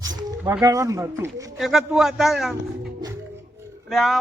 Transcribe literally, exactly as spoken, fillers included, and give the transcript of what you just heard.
બગાડવાનું નતું. એક તું અત્યારે અરે આ.